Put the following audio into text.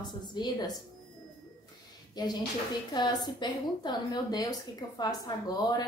Nossas vidas. E a gente fica se perguntando, meu Deus, o que que eu faço agora?